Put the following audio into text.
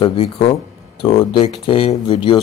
सभी को। तो देखते हैं वीडियो।